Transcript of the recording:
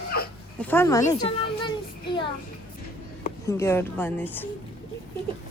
Efendim anneciğim? Salondan istiyor. Gördüm anneciğim.